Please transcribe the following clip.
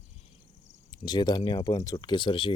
जे धान्य आपण चुटकेसरशी.